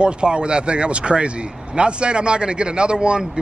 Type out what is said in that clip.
Horsepower with that thing. That was crazy. Not saying I'm not going to get another one.